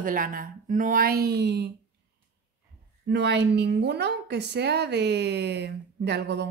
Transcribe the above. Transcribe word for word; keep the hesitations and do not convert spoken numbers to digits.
De lana. No hay, no hay ninguno que sea de, de algodón.